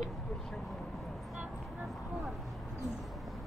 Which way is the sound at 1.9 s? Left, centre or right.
Centre.